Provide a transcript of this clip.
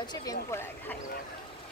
这边过来看一看。